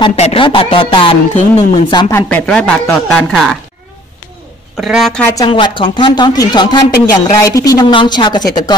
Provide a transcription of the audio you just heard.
800 บาทต่อตันถึง 13,800 บาทต่อตันค่ะ ราคาจังหวัดของท่านท้องถิ่นของท่านเป็นอย่างไรพี่ๆน้องๆชาวเกษตรกร